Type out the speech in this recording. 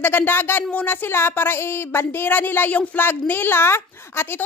Dagandagan muna sila para ibandera nila yung flag nila. At ito